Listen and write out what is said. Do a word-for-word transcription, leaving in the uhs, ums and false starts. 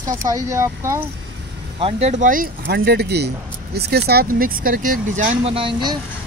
इसका साइज है आपका hundred by hundred की। इसके साथ मिक्स करके एक डिज़ाइन बनाएंगे।